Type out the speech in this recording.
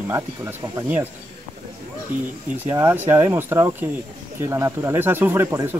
Climático, las compañías. Y se ha demostrado que la naturaleza sufre por esos.